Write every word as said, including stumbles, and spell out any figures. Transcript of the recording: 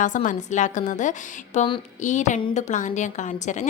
മനസ്സിലാക്കുന്നത്. ഇപ്പം ഈ രണ്ട് പ്ലാന്റ് ഞാൻ കാണിച്ചു തരാം.